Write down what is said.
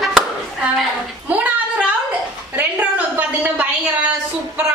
மூணாவது ரவுண்ட், ரெண்டு ரவுண்ட் வந்து பாத்தீங்கன்னா பயங்கர சூப்பரா.